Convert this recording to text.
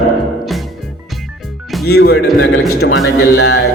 ഈ വീട് നിങ്ങൾക്ക് ഇഷ്ടമാണെങ്കിൽ.